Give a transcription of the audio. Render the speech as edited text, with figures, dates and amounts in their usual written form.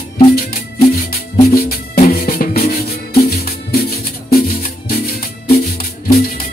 (no speech)